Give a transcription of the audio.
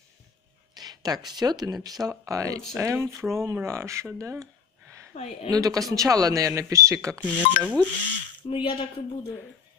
Так, все, ты написал I am from Russia, да? I am Ну, только сначала, наверное, пиши, как меня зовут. Ну, я так и буду.